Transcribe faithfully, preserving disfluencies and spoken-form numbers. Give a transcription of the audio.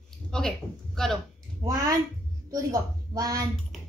Okay, करो। One two three go. One.